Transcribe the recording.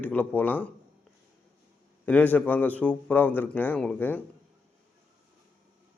வீட்டுக்குள்ளே போகலாம். எலிவேஷன் பாருங்கள், சூப்பராக வந்திருக்குங்க உங்களுக்கு.